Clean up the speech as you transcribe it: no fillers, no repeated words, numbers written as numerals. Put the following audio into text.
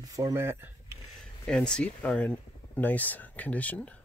Floor mat and seat are in nice condition.